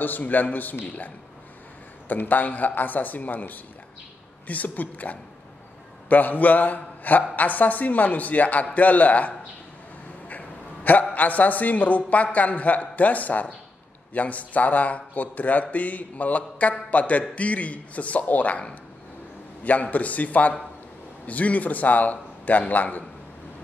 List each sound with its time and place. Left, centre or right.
0.0 s a man's voice: left
10.2 s a sound: left
11.1 s speech: left